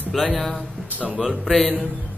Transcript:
Sebelahnya tombol print.